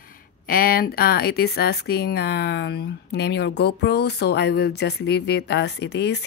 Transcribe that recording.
And it is asking name your GoPro, so I will just leave it as it is.